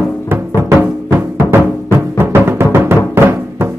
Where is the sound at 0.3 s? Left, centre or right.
Right.